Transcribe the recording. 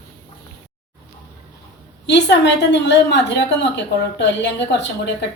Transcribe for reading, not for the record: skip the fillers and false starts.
ഈ സമയത്ത് നിങ്ങൾ മധുരമൊക്കെ നോക്കിക്കോളൂ കേട്ടോ, ഇല്ലെങ്കിൽ കുറച്ചും കൂടിയൊക്കെ.